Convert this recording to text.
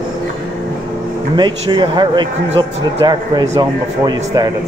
Make sure your heart rate comes up to the dark grey zone before you start it.